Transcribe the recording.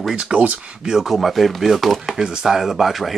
Reach Ghost vehicle, my favorite vehicle. Here's the side of the box right here.